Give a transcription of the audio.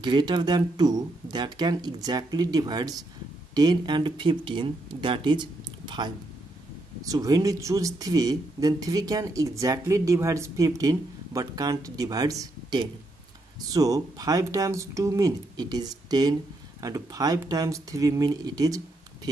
Greater than 2 that can exactly divides 10 and 15, that is 5. So when we choose 3, then 3 can exactly divide 15 but can't divide 10. So 5 times 2 mean it is 10 and 5 times 3 mean it is